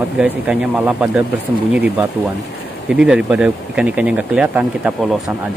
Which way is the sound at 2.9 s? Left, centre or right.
Centre.